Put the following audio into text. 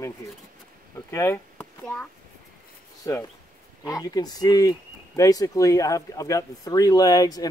In here, okay? Yeah. So, and you can see basically I've got the three legs and